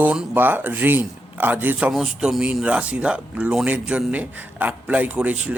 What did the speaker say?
Loan বা ঋণ, আর যে সমস্ত মীন রাশিরা লোনের জন্যে অ্যাপ্লাই করেছিলেন।